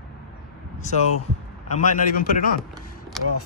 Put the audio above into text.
So I might not even put it on. Well,